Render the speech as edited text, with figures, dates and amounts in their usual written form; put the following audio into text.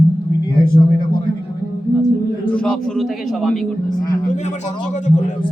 তুমি নিয়ে এসো, আমি এটা করাই দিব। আচ্ছা, সব শুরু থেকে সব আমি করতেছি। তুমি আমার সাথে যোগাযোগ করলে।